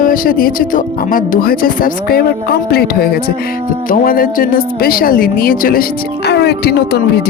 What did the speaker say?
ভালোবাসা দিয়েছো তো আমার 2000 সাবস্ক্রাইবার কমপ্লিট হয়ে গেছে। তো তোমাদের জন্য স্পেশালি নিয়ে চলে এসেছি আরও একটি নতুন ভিডিও।